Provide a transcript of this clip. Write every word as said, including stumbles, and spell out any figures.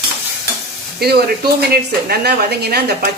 இது ஒரு two minutes நல்லா வதங்கினா அந்த.